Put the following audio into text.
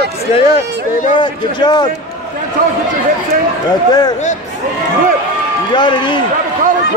Stay up, stay back. Good job. Stand tall, get your hips in. Right there. Grip. You got it, E. Grab a collar.